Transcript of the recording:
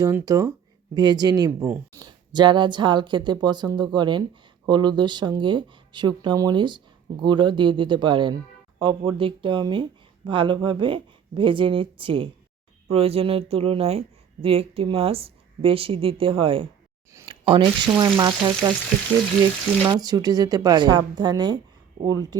পর্যন্ত ভেজে নিব। যারা ঝাল খেতে পছন্দ করেন হলুদের সঙ্গে শুকনো মরিচ গুঁড়ো দিয়ে দিতে পারেন। অপর দিকটাও আমি ভালোভাবে ভেজে নিচ্ছি। প্রয়োজনের তুলনায় দু একটি মাছ বেশি দিতে হয়। অনেক সময় মাথার কাছ থেকে দু একটি মাছ ছুটে যেতে পারে। সাবধানে উল্টে।